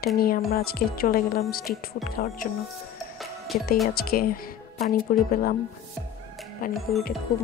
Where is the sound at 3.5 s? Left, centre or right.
Left.